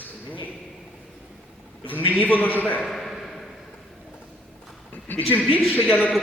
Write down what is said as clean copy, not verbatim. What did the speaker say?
Ні. В мені воно живе. І чим більше я